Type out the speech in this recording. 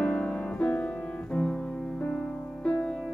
(no speech)